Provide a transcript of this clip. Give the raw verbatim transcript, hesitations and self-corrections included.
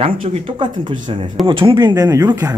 양쪽이 똑같은 포지션에서. 그리고 종비인대는 이렇게 하는.